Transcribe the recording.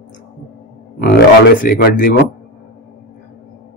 Always required দিব।